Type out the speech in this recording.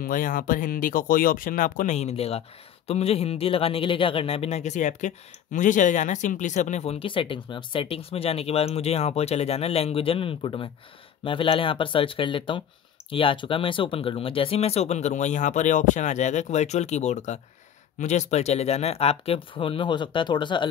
यहाँ पर हिंदी का कोई ऑप्शन आपको नहीं मिलेगा। तो मुझे हिंदी लगाने के लिए क्या करना है, बिना किसी ऐप के मुझे चले जाना है सिंपली से अपने फ़ोन की सेटिंग्स में। अब सेटिंग्स में जाने के बाद मुझे यहाँ पर चले जाना है language and input में। मैं फ़िलहाल यहाँ पर सर्च कर लेता हूँ, ये आ चुका है। मैं इसे ओपन कर लूँगा। जैसे ही मैं इसे ओपन करूँगा यहाँ पर ये ऑप्शन आ जाएगा एक वर्चुअल कीबोर्ड का, मुझे इस पर चले जाना है। आपके फ़ोन में हो सकता है थोड़ा सा।